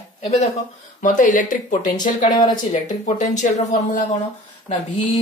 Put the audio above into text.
ଏବେ ଦେଖ, ମତେ ଇଲେକ୍ଟ୍ରିକ ପୋଟେନସିଆଲ କାଢିବାର ଅଛି। ଇଲେକ୍ଟ୍ରିକ ପୋଟେନସିଆଲ ର ଫର୍ମୁଲା କଣ ନା ଭି।